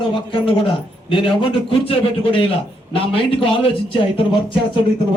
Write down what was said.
ఒక్కరిని కూడా నేను ఎవరిని కూర్చోబెట్టి కూడా ఇలా నా మైండ్కు ఆలోచించా, ఇతను వర్క్ చేస్తాడు, ఇతను.